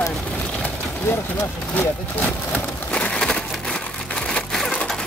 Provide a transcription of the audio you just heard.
Сверху наших веточек.